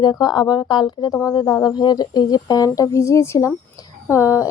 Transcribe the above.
দেখো আবার কালকে তোমাদের দাদা ভাইয়ের এই যে প্যান্টটা ভিজিয়েছিলাম।